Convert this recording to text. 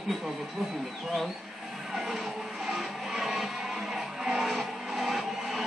Hopelijk weer terug in de crowd.